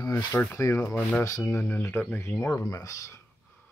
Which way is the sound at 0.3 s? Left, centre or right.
Left.